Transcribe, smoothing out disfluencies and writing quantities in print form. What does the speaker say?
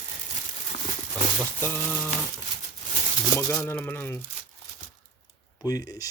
Basta gumagana naman ang.